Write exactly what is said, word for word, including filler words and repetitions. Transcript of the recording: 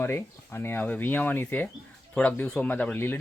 રહી અને હવે વિયાવાની છે થોડાક દિવસોમાં જ આપણે લીલડી.